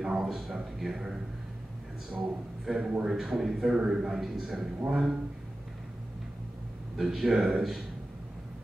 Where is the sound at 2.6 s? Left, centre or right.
Centre.